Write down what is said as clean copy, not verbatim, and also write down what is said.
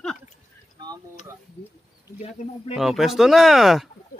Mga mura. Hindi natin makumpleto. Oh, pwesto na.